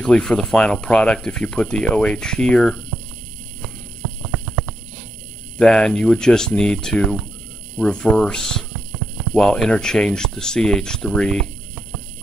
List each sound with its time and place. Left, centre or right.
0.0 s speech: centre
4.3 s horse: right
5.6 s speech: centre